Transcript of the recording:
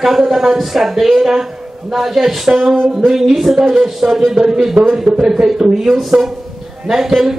Casa da Mariscadeira, na gestão, no início da gestão de 2002 do prefeito Wilson, né, que ele